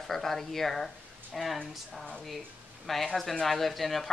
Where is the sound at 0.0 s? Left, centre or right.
Centre.